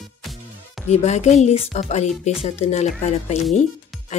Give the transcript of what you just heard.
Di bahagian list of Alipay 1688 ini,